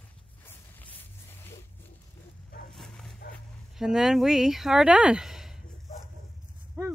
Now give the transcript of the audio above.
And then we are done.